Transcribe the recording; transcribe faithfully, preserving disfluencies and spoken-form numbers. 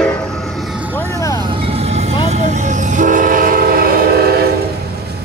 Look at that. five thirty.